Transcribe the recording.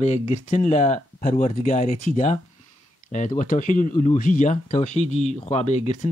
بەیەکگرتن لە پەروەردگارێتیدا، وتوحید الألوهية، تەوحیدی خوا بەیەکگرتن.